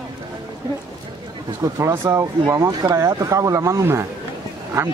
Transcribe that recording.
उसको थोड़ा सा वार्म अप कराया तो क्या बोला मालूम है? I am.